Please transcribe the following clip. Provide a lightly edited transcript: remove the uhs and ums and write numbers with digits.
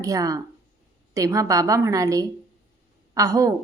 घ्या. तेव्हा बाबा म्हणाले, अहो.